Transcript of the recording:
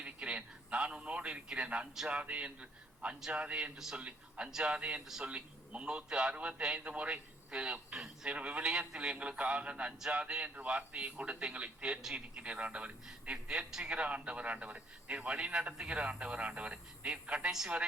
இருக்கிறேன், நான் உன்னோடு இருக்கிறேன், அஞ்சாதே என்று, அஞ்சாதே என்று சொல்லி, அஞ்சாதே என்று சொல்லி 365 முறை திரு விவிலியத்தில் எங்களுக்காக அந்த அஞ்சாதே என்று வார்த்தையை கொடுத்து எங்களை தேற்றி இருக்கிறீர் ஆண்டவரே. நீர் தேற்றுகிற ஆண்டவர் ஆண்டவரே, நீர் வழி நடத்துகிற ஆண்டவர் ஆண்டவரே, நீர் கடைசி வரை.